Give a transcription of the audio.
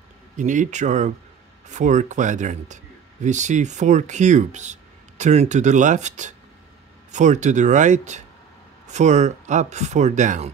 In each of four quadrants, we see four cubes turned to the left, four to the right, four up, four down.